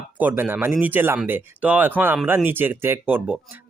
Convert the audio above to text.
করবে না, মানে নিচে নামবে। তো এখন আমরা নিচে চেক করব।